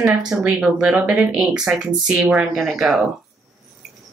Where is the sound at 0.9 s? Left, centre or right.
Centre.